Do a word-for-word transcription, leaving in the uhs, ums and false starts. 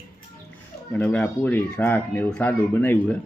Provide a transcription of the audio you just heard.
પણ હવે આ પૂરી શાક ને એવું સાદું બનાવ્યું છે.